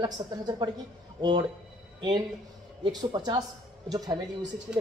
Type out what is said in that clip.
1,70,000 पड़ेगी। और N150 जो फैमिली यूसेज के लिए।